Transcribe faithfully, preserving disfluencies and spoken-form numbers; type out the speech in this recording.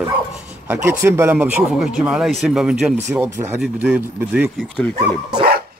حكيت سيمبا لما بشوفه بيهجم علي سيمبا من جنب بصير يعض في الحديد، بده بده يقتل الكلب.